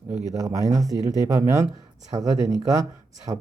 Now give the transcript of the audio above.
여기다가 마이너스 2를 대입하면 4가 되니까 4.